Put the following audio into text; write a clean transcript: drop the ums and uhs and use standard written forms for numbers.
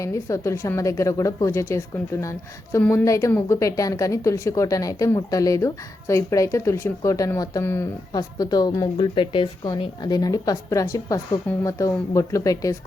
So Tulasamma దగ్గర కూడా పూజ చేసుకుంటున్నాను. సో ముందైతే ముగ్గు పెట్టాను కానీ తులసి కోటను అయితే ముట్టలేదు. సో ఇప్పుడైతే తులసి కోటను మొత్తం పసుపుతో ముగ్గులు పెట్టేసుకొని, అదేనండి పసుపు రాసి పసుపు కుంకుమతో బొట్లు పెట్టేసుకొని.